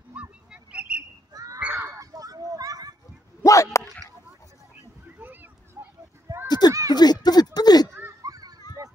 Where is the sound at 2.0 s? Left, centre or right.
Right.